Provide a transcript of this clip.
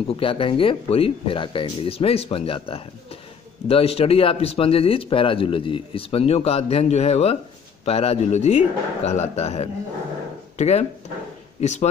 उनको क्या कहेंगे? पोरीफेरा कहेंगे, जिसमें स्पंज आता है। The study of sponges is parazoology. स्पंजों का अध्ययन जो है वह पैराजूलॉजी कहलाता है। ठीक है। स्पंज।